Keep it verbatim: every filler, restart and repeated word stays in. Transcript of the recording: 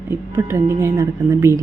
ഇപ്പോൾ ട്രെൻഡിങ്ങായി നടക്കുന്ന.